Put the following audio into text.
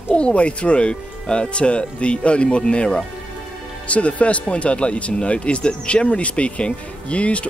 all the way through to the early modern era. So the first point I'd like you to note is that generally speaking, used